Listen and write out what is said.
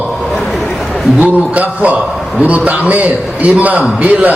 Guru kafa, guru takmir, imam, bila.